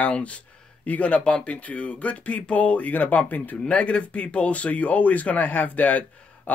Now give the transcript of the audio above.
Downs. You're going to bump into good people. You're going to bump into negative people. So you're always going to have that.